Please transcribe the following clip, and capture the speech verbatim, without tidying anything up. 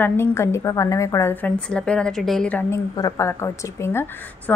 Running கண்டிப்பாக பண்ணவே கூடாது ஃப்ரெண்ட்ஸ். சில பேர் வந்துட்டு டெய்லி ரன்னிங் போகிற பழக்கம் வச்சுருப்பீங்க. ஸோ.